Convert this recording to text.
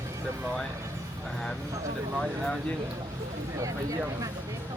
เต็มร้อยทหารเต็มร้อยอยู่แล้วยิ่ง ผมไปเยี่ยม